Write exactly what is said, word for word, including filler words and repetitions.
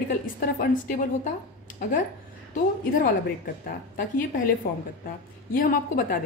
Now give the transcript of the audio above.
Radical इस तरफ unstable होता अगर, तो इधर वाला ब्रेक करता ताकि ये पहले फॉर्म करता। ये हम आपको बता दें।